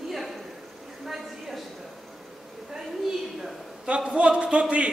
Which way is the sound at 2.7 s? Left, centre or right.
Centre.